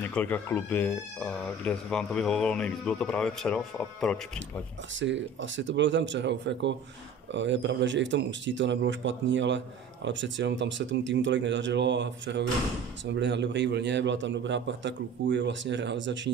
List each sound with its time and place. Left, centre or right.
0.1 s speech: centre
4.9 s a man's voice: right